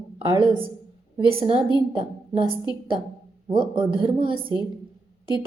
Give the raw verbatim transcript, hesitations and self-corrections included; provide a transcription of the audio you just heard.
आळस, व्यसनाधीनता, नास्तिकता व अधर्म असेल तिथे.